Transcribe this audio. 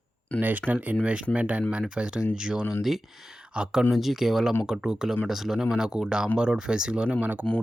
National Investment and Manufacturing Zone ఉంది. అక్కడ నుంచి కేవలం ఒక 2 కిలోమీటర్స్లోనే మనకు డాంబర్ రోడ్ ఫేసింగ్లోనే మనకు 3.